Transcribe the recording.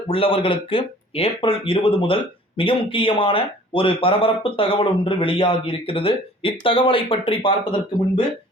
உள்ளவர்களுக்கு ஏப்ரல் 20 முதல் மிக முக்கியமான ஒரு பரபரப்பு தகவல் ஒன்று வெளியாகி இருக்கிறது. இத்தகவலை பற்றி பார்ப்பதற்கு முன்பு